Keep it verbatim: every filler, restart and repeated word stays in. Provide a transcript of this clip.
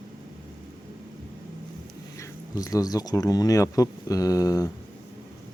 Hızlı hızlı kurulumunu yapıp e,